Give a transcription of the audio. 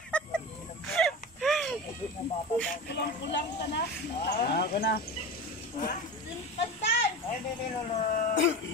Kulang-kulang ka na. Ah, ako na. Pantan! Ay, baby Lolo.